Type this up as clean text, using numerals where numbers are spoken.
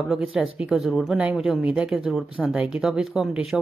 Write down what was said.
आप लोग इस रेसिपी को ज़रूर बनाएं, मुझे उम्मीद है कि ज़रूर पसंद आएगी। तो अब इसको हम डिश आउट।